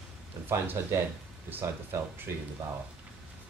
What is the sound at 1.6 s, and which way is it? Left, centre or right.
Speech, right.